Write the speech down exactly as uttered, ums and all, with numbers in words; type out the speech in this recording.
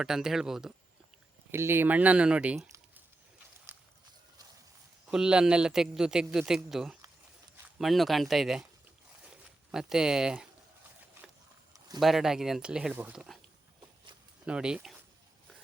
ಅಂತ ಹೇಳ್ಬೋದು. ಇಲ್ಲಿ ಮಣ್ಣನ್ನು ನೋಡಿ, ಹುಲ್ಲನ್ನೆಲ್ಲ ತೆಗೆದು ತೆಗೆದು ತೆಗೆದು ಮಣ್ಣು ಕಾಣ್ತಾ ಇದೆ ಮತ್ತು ಬರಡಾಗಿದೆ ಅಂತಲೇ ಹೇಳ್ಬಹುದು ನೋಡಿ.